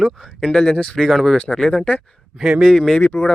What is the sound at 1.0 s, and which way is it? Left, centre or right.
Speech, centre.